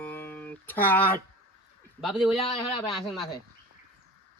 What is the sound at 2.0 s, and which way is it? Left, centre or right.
Speech, centre.